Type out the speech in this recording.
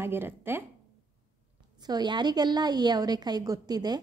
ಆಗಿರುತ್ತೆ. ಸೊ ಯಾರಿಗೆಲ್ಲ ಈ ಅವರೆಕಾಯಿ ಗೊತ್ತಿದೆ?